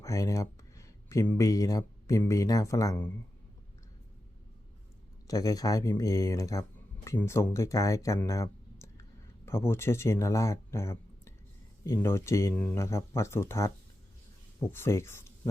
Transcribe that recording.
ภัยนะครับ พิมพ์ B นะครับ พิมพ์ B หน้าฝรั่ง จะคล้ายๆพิมพ์ A นะครับ พิมพ์ทรงคล้ายๆกันนะครับ พระพุทธชินราชนะครับ อินโดจีนนะครับ วัดสุทัศน์ปลุกเสก